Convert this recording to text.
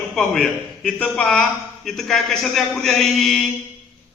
पाहूया. इथं पहा, इथं काय, कशाची आकृती आहे ही?